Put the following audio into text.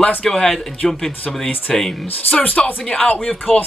Let's go ahead and jump into some of these teams. So starting it out, we of course